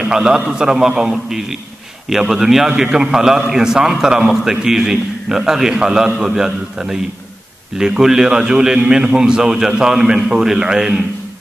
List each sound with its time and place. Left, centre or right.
0.0 s a man's voice: centre